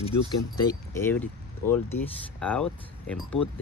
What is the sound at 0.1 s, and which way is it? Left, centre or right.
Speech, left.